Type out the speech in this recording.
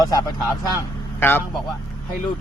รศัพท์ไปถามช่าง ครับ ช่างบอกว่าให้รูด